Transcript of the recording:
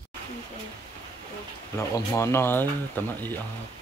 Los ua hmo noj, tas mas ib ob.